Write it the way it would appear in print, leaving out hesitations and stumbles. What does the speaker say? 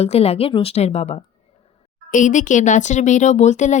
বলতে লাগে রোশনাইয়ের বাবা। এইদিকে নাচের মেয়েরাও বলতে লাগে।